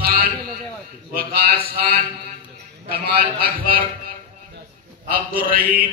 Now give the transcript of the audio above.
Khan, Waqas Khan, Kamal Akbar, Abdul Rahim.